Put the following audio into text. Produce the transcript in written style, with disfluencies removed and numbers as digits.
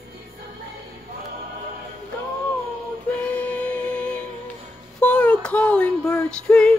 Gold ring for a calling bird's dream.